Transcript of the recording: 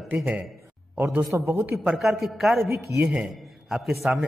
हैं और दोस्तों बहुत ही प्रकार के कार्य भी किए हैं। आपके सामने।